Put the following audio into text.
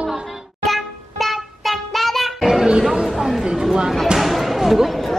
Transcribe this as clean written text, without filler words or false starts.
이런 사람들이 좋아하나 봐. 누구?